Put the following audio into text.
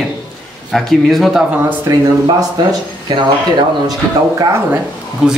Aqui mesmo eu tava antes treinando bastante, que é na lateral, onde que tá o carro, né? Inclusive.